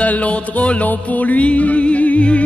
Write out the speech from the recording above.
Trop long pour lui.